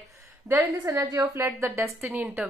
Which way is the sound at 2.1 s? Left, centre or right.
Right.